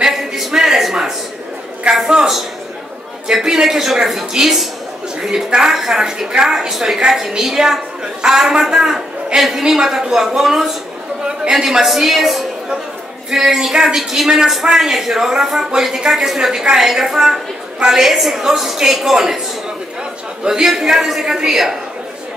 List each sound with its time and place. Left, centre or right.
0.0 s a sound: centre
1.9 s a man's voice: right
3.4 s a woman's voice: centre
20.4 s a woman's voice: centre